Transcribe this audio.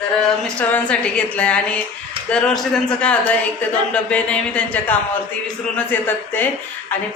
तर मिस्टरांसाठी घेतलं आहे आणि दरवर्षी त्यांचं काय होतं, 1 ते 2 डबे नेहमी त्यांच्या कामावरती विसरूनच येतात ते आणि.